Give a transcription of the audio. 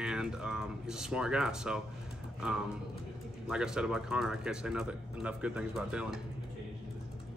And he's a smart guy. So, like I said about Connor, I can't say enough good things about Dylan.